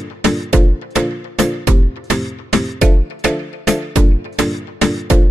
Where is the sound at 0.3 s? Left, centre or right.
Centre.